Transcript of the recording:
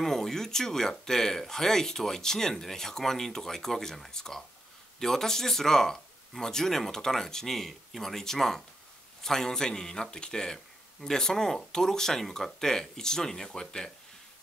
もう YouTube やって早い人は1年でね、100万人とか行くわけじゃないですか。で、私ですら、まあ、10年も経たないうちに今ね、1万3、4千人になってきて、でその登録者に向かって一度にね、こうやって。